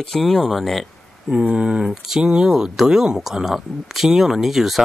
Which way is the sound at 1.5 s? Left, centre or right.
Right.